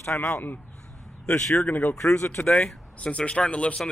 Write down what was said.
Time out and this year, gonna go cruise it today since they're starting to lift some of